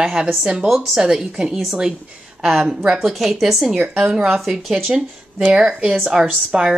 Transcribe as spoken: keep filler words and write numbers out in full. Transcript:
I have assembled so that you can easily um, replicate this in your own raw food kitchen. There is our spiral.